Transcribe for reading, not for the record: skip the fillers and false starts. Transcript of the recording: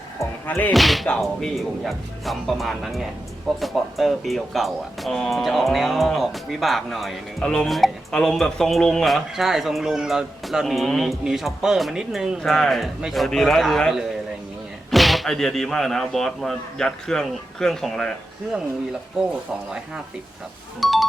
ของฮาร์เลย์ปีเก่าพี่ผมอยากทำประมาณนั้นไง พวก Sportster ปีเก่าๆอ่ะ อ๋อ มันจะออกแนวออกวิบากหน่อยนึง อารมณ์อารมณ์แบบทรงลุงเหรอ ใช่ทรงลุงเราหนี chopper มานิดนึง ใช่ ไม่ chopper เออดีแล้ว จ๋า ดีแล้ว ไปเลยอะไรอย่างเงี้ย เครื่องรถไอเดียดีมากนะเอาบอสมายัดเครื่องของอะไรอะ เครื่องวีลาโก้250 ครับ อืม